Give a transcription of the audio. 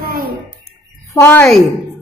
5.